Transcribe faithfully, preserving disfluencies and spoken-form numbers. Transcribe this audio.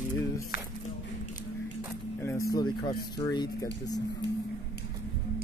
Used. And then slowly across the street, got this.